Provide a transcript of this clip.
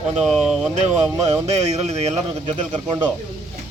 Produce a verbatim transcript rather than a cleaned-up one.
ಒಂದು ಒಂದೇ ಒಂದೇ ಇದರಲ್ಲಿ ಎಲ್ಲರನ್ನು ಜೊತೆಲಿ ಕರ್ಕೊಂಡು.